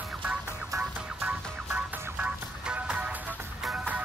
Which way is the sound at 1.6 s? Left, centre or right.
Right.